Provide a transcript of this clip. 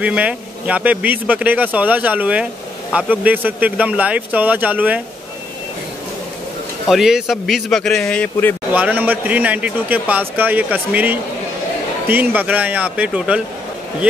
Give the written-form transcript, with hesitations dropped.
अभी मैं यहाँ पे 20 बकरे का सौदा चालू है, आप लोग देख सकते हो एकदम लाइव सौदा चालू है। और ये सब 20 बकरे हैं, ये पूरे वाड़ा नंबर 392 के पास का ये कश्मीरी 3 बकरा है यहाँ पे टोटल। ये।